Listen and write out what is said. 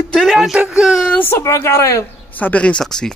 انت اللي عندك صبعك عريض. صاحبي غير نسقسيك.